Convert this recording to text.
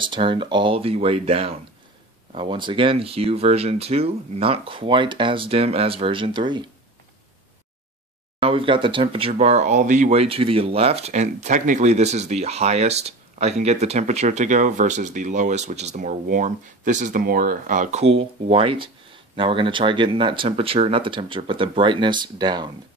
Turned all the way down. Once again, Hue version 2, not quite as dim as version 3. Now we've got the temperature bar all the way to the left, and technically this is the highest I can get the temperature to go versus the lowest, which is the more warm. This is the more cool white. Now we're going to try getting that temperature, not the temperature, but the brightness down.